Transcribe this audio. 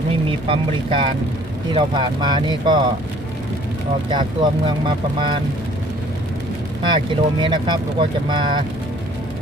ไม่มีปั๊มบริการที่เราผ่านมานี่ก็ ออกจากตัวเมืองมาประมาณ 5 กิโลเมตรนะครับเราก็จะมา